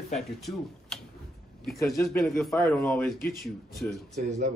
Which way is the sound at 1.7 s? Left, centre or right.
Centre.